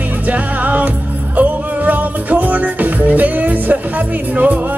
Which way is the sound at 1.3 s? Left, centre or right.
Right.